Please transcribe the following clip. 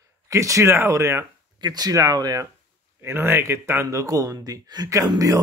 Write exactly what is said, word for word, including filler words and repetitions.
Che ci laurea, che ci laurea. E non è che tanto conti. Campione.